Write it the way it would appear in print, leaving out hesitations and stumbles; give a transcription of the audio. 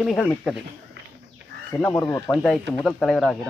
பெருமைகள் மிக்கது. சின்னமருதூர் பஞ்சாயத்து முதல் தலைவராக.